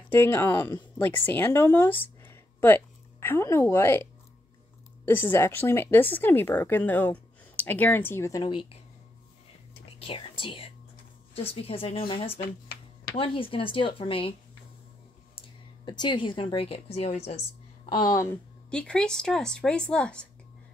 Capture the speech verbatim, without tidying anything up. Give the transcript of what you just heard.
Um, like sand almost, but I don't know what this is actually made. This is gonna be broken though. I guarantee you within a week. I guarantee it. Just because I know my husband. One, he's gonna steal it from me. But two, he's gonna break it because he always does. Um, decrease stress, raise luck.